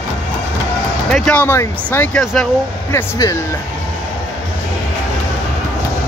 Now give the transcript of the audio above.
Mais quand même, 5-0, Plessisville.